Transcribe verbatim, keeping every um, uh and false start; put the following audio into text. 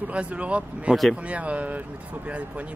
Tout le reste de l'Europe, mais Ok. la première, euh, je m'étais fait opérer des poignets.